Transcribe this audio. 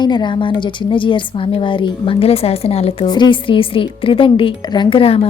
రామానుజ చిన్నజీయర్ స్వామివారి మంగళ శాసనాలతో శ్రీ శ్రీ శ్రీ త్రిదండి రంగరామ